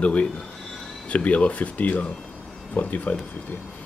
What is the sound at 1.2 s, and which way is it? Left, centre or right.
Speech, left.